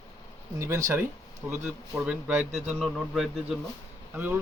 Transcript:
নেবেন শাড়ি, হলুদে পরবেন, ব্রাইডদের জন্য, নট ব্রাইডদের জন্য আমি বলবো।